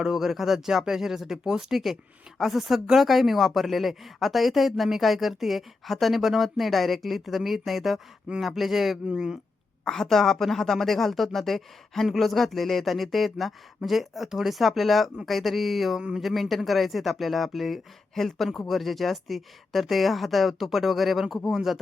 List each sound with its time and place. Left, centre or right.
0.0 s speech: centre
9.0 s speech: centre
9.8 s a woman's voice: centre